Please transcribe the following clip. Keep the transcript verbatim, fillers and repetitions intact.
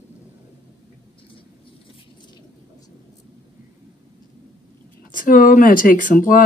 So I'm gonna take some block.